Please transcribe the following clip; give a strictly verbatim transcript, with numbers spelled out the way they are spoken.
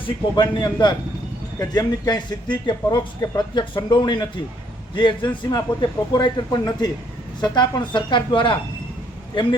કૌભાંડની અંદર કે જેમની ક્યાંય સીધી કે પરોક્ષ કે પ્રત્યક્ષ સંડોવણી નથી, જે એજન્સીમાં પોતે પ્રોપરાઇટર પણ નથી, છતાં પણ સરકાર દ્વારા એમની.